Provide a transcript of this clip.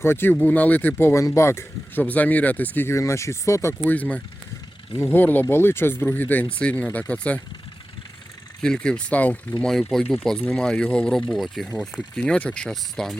Хотів був налити повен бак, щоб заміряти, скільки він на 6 соток візьме. Ну, горло болить щось другий день сильно, так оце тільки встав, думаю, пойду познімаю його в роботі. Ось тут тіньочок зараз стану.